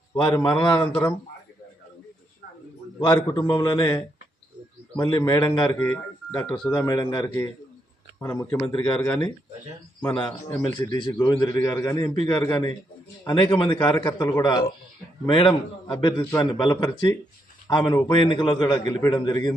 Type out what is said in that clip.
వారి మరణానంతరం వారి కుటుంబంలోనే మళ్ళీ మేడం గారికి, డాక్టర్ సుధా మేడం గారికి మన ముఖ్యమంత్రి గారు కానీ, మన ఎమ్మెల్సీ డిసి గోవిందరెడ్డి గారు కానీ, ఎంపీ గారు కానీ, అనేక మంది కార్యకర్తలు కూడా మేడం అభ్యర్థిత్వాన్ని బలపరిచి ఆమెను ఉప ఎన్నికలో కూడా గెలిపించడం జరిగింది.